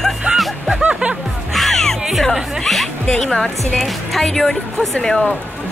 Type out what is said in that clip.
そうで、今私ね、大量にコスメを。